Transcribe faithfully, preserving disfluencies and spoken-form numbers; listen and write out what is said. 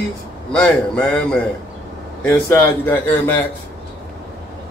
Man, man, man. Inside you got Air Max.